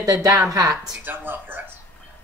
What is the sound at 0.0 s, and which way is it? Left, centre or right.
Speech, right.